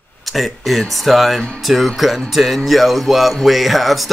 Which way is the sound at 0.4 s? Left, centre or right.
Centre.